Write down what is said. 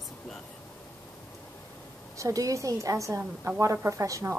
Supply. So do you think as a water professional